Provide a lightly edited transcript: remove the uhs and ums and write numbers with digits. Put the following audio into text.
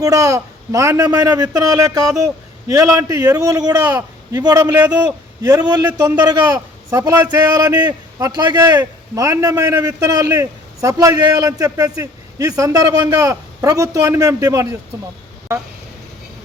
కూడా నాణ్యమైన విత్తనాలే కాదు, ఎలాంటి ఎరువులు కూడా ఇవ్వడం లేదు. ఎరువుల్ని తొందరగా సప్లై చేయాలని, అట్లాగే నాణ్యమైన విత్తనాల్ని సప్లై చేయాలని చెప్పేసి ఈ సందర్భంగా ప్రభుత్వాన్ని మేము డిమాండ్ చేస్తున్నాం.